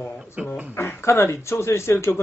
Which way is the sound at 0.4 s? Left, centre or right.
Right.